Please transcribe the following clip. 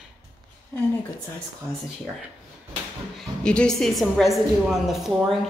And a good sized closet here. You do see some residue on the flooring.